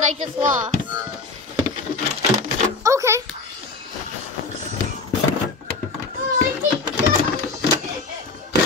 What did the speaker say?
I just lost. Okay.